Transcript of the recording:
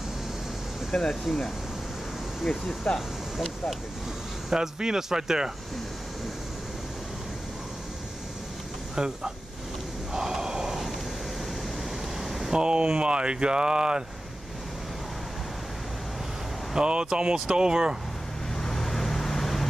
你看到星啊，这个是 star，one star。 That's Venus right there. Oh my God. Oh, it's almost over.